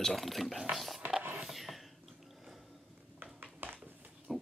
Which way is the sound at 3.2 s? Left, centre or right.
Right.